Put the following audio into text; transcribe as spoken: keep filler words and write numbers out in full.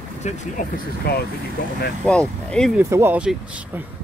Potentially officers' cars that you've got on there. Well, even if there was, it's...